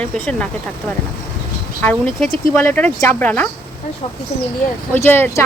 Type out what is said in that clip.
Patient না খেয়ে থাকতে পারে না। আর উনি খেয়েছে কি বলে ওটা, জাবরা না? সব কিছু মিলিয়ে। ওই যে।